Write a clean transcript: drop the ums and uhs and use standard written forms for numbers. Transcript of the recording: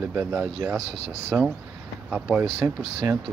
Liberdade de associação, apoio 100%